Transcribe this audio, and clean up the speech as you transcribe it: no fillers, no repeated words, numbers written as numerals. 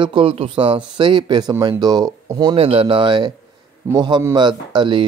بالکل تساں صحیح پئے سمجھدو، ہونیں دا ناں ہے محمد علی۔